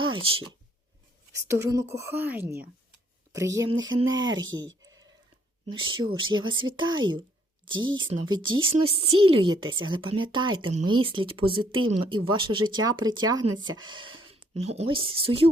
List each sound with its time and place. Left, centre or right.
0.1 s a woman's voice: right